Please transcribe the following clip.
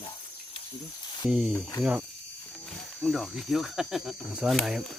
นี่พี่น้อง มึงดอกเดียว สอนอะไรครับ